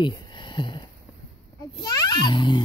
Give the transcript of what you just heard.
Again?